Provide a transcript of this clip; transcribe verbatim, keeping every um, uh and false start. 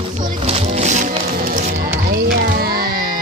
Ayan.